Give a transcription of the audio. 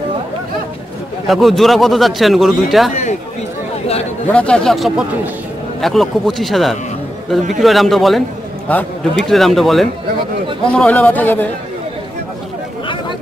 কাকু জোড়া কত যাচ্ছেন গরু দুইটা? জোড়া চাইছে 125। 1,25,000। বিক্রয় দামটা বলেন। হ্যাঁ, একটু বিক্রয় দামটা বলেন। 15 হলে বাঁচা যাবে।